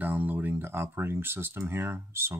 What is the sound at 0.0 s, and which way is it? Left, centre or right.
Speech, right.